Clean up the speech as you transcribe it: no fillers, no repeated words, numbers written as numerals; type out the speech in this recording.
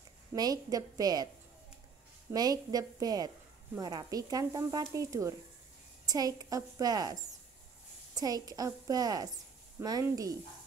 Make the bed. Make the bed. Merapikan tempat tidur. Take a bath. Take a bath. Mandi.